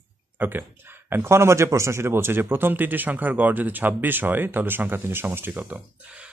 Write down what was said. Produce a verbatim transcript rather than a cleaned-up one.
ওকে, and খ নম্বর যে প্রশ্ন সেটা বলছে যে প্রথম তিনটি সংখ্যার গড় যদি ছাব্বিশ হয় তাহলে সংখ্যা তিনটি সমষ্টি কত?